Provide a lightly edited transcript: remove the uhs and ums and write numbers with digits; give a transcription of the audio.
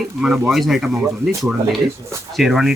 మన boys item ఒకటి ఉంది చూడండి. ఇది షేర్వాణి.